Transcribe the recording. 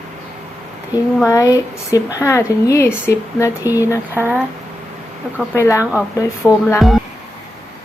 ทิ้งไว้ 15-20 นาทีนะคะ แล้วก็ไปล้างออกด้วยโฟมล้าง